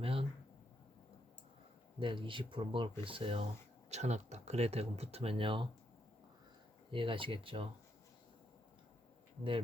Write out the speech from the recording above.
내일 20% 먹을 거 있어요. 1,000억 딱 거래대금 붙으면요. 이해가시겠죠? 내일.